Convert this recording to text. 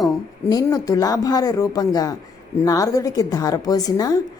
నిన్ను తులాభార రూపంగా నారదుడికి ధారపోసినా.